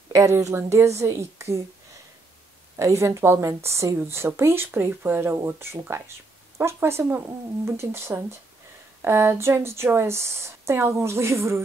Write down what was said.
Era irlandesa e que eventualmente saiu do seu país para ir para outros locais. Eu acho que vai ser muito interessante. James Joyce tem alguns livros.